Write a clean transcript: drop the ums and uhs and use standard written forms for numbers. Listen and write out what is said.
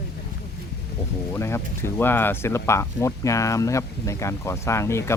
โอ้โหนะครับ ถือว่าศิลปะงดงามนะครับ ในการก่อสร้างนี่ก็